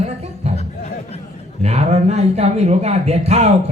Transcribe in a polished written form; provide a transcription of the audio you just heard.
કેમ થાય? ના ના, એ તો અમે રોગા દેખાવ.